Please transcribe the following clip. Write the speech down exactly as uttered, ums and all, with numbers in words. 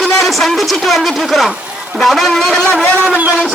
நேரம் சந்திச்சுட்டு வந்துட்டு இருக்கிறோம். இந்த அவல நிலைகள்லாம் வேணாம் என்பதை.